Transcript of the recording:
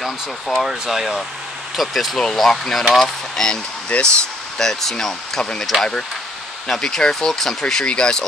Done so far is I took this little lock nut off and this that's, you know, covering the driver. Now be careful, because I'm pretty sure you guys